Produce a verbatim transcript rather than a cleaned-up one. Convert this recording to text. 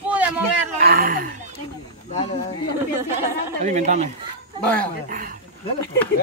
Pude moverlo. Dale, dale. Alimentame. Vaya.